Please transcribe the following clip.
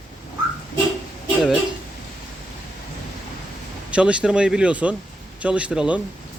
Evet. Çalıştırmayı biliyorsun. Çalıştıralım.